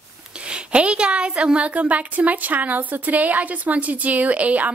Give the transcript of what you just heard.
Hey guys, and welcome back to my channel. So today I just want to do a